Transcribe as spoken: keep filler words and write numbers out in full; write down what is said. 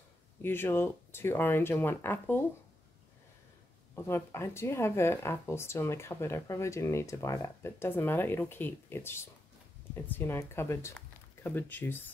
Usual two orange and one apple. Although I do have an apple still in the cupboard. I probably didn't need to buy that, but it doesn't matter. It'll keep. It's, it's you know, cupboard, cupboard juice.